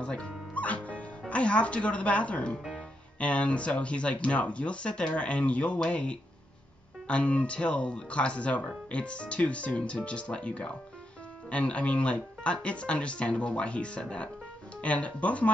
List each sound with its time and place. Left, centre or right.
0.0 s speech: left
0.6 s music: left
1.3 s speech: left